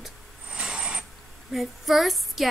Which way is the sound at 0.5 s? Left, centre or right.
Centre.